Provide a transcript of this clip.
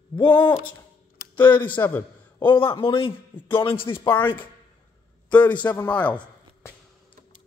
What? 37. All that money gone into this bike. 37 miles.